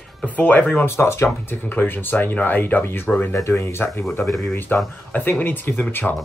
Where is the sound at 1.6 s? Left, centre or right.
Left.